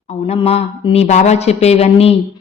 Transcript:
అవునమ్మా, నీ బాబా చెప్పేవన్నీ.